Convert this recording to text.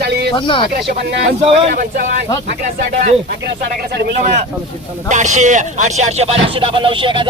40, 1150, 1155, 1160, 1160, 1160 मिलो. 800, 800, 805, 810, 900, 1000.